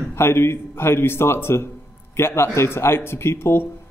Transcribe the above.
How do we start to get that data out to people?